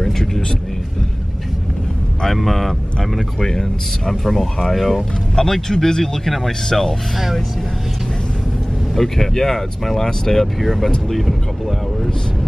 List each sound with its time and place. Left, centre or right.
0.0 s a sound: centre
2.2 s speech: centre
5.3 s speech: centre
8.9 s speech: centre